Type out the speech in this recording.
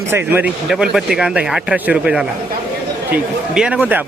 साईजमध्ये डबल पत्ती कांदा आहे, 1800 रुपये झाला. ठीक आहे. बियाणं कोणतं आहे?